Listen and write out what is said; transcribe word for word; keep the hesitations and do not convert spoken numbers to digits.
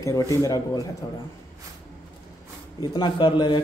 लेकिन रोटी मेरा गोल है थोड़ा। इतना कर ले रहे।